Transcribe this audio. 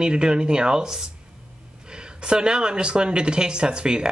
Need to do anything else. So now I'm just going to do the taste test for you guys.